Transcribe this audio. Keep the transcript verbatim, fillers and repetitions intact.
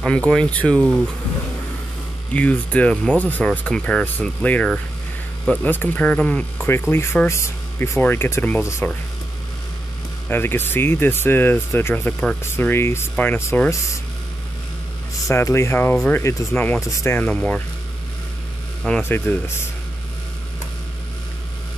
I'm going to use the Mosasaurus comparison later, but let's compare them quickly first before I get to the Mosasaur. As you can see, this is the Jurassic Park three Spinosaurus. Sadly, however, it does not want to stand no more unless I do this.